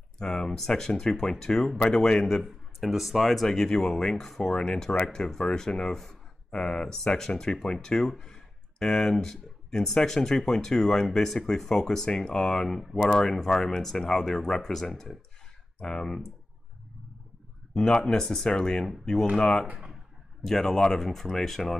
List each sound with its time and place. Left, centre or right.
0.2 s speech: centre
4.6 s speech: centre
17.7 s speech: centre